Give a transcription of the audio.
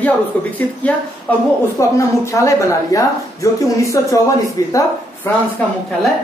और उसको विकसित किया और वो उसको अपना मुख्यालय बना लिया, जो कि 1954 ईस्वी तक फ्रांस का मुख्यालय।